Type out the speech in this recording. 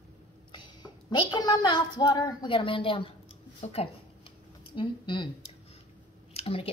Making my mouth water. We got a man down. Okay. I'm gonna get